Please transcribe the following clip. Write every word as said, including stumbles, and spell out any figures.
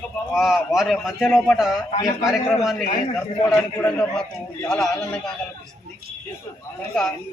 వారి మధ్య లోపల ఈ కార్యక్రమాన్ని జరుపుకోవడానికి కూడా మాకు చాలా ఆనందంగా కనిపిస్తుంది. ఇంకా.